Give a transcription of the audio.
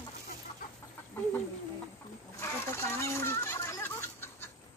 ତ କାଣା।